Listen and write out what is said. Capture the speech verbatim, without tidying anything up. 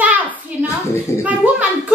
You know, my woman.